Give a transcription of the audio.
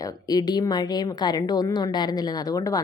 ഇടിയും മഴയും കരണ്ടും ഒന്നും ഉണ്ടായിരുന്നില്ല. അതുകൊണ്ട്.